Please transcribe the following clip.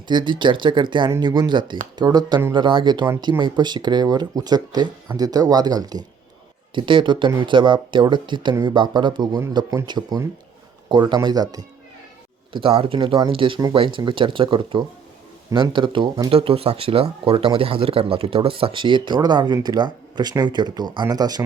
तिथे ती चर्चा करते आणि निघून जाते. तेवढं तन्वीला राग येतो आणि ती महिपत शिकरेवर उचकते आणि तिथं वाद घालते. तिथे येतो तन्वीचा बाप. तेवढं ती तन्वी बापाला बघून लपून छपून कोर्टामध्ये जाते. तिथं अर्जुन येतो आणि देशमुख बाईंसंग चर्चा करतो. नंतर तो साक्षीला कोर्टामध्ये हजर करायला लागतो. तेवढाच साक्षी येते. तेवढाच अर्जुन तिला प्रश्न विचारतो, अनाथ आश्रम.